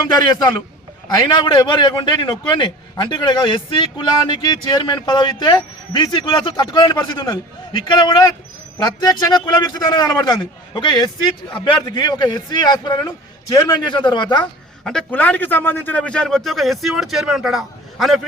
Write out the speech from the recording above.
జారీ చేస్తాను. అయినా కూడా ఎవరు లేకుంటే నేను ఒక్కొని అంటే ఇక్కడ ఎస్సీ కులానికి చైర్మన్ పదవి అయితే బీసీ కులాలు తట్టుకోలేని పరిస్థితి ఉన్నది. ఇక్కడ కూడా ప్రత్యక్షంగా కుల వివక్షత కనబడుతుంది. ఒక ఎస్సీ అభ్యర్థికి ఒక ఎస్సీ హాస్పిటల్ను చైర్మన్ చేసిన తర్వాత అంటే కులానికి సంబంధించిన విషయానికి వచ్చి ఒక ఎస్సీ వాడు చైర్మన్ ఉంటాడా అనే.